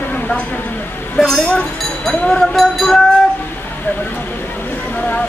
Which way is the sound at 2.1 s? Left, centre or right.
Centre.